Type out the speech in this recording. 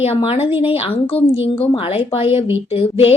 மனதினை அங்கும் இங்கும் அலைபாய விட்டு.